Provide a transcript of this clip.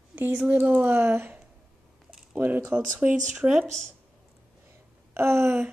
These little, what are called, suede strips.